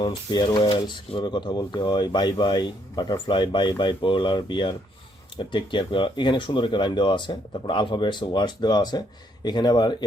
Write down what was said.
Farewells, কীভাবে কথা বলতে হয়, bye bye butterfly, bye bye polar bear, take care, এখানে সুন্দর একটা লাইন দেওয়া আছে। তারপর আলফাবেটস, ওয়ার্ডস দেওয়া আছে। এখানে আবার।